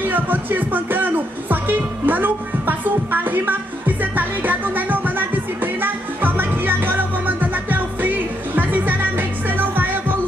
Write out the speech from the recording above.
Eu vou te espancando. Só que, mano, faço a rima que cê tá ligado, né, meu mano, a disciplina. Toma que agora eu vou mandando até o fim. Mas sinceramente cê não vai evoluir.